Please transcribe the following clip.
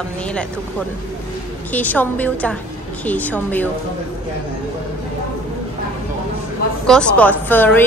ำนี้แหละทุกคน ขี่ชมวิวจ้ะ ขี่ชมวิว Gosport Ferry.